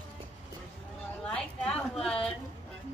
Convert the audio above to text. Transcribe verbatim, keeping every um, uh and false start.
Oh, I like that one.